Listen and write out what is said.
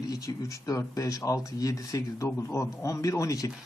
2, 3, 4, 5, 6, 7, 8, 9, 10, 11, 12.